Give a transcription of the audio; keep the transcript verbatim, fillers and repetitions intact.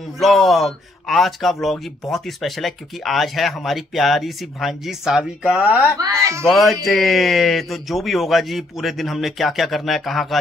Vlog. आज का vlog जी बहुत ही स्पेशल है क्योंकि आज है हमारी प्यारी सी भांजी सावी का बर्थडे। तो जो भी होगा जी पूरे दिन हमने क्या क्या करना है, कहाँ कहाँ।